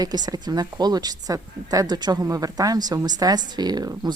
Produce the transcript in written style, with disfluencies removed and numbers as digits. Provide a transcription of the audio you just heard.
Якесь рятівне коло, чи це те, до чого ми вертаємося в мистецтві, в